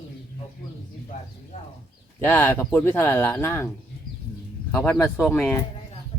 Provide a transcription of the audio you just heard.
ขอบคุณ10 บาทสีเหล้า จ้าขอบคุณวิทยาละนาง เขาพัดมาส่งแม่